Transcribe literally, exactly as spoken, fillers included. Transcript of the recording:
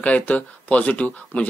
काय येतं? पॉझिटिव्ह. म्हणजे.